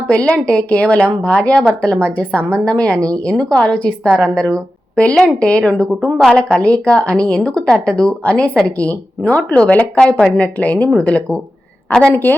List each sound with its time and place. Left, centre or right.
0.1 s a woman's voice: centre